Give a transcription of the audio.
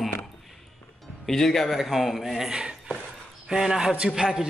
We just got back home, man. Man, I have two packages.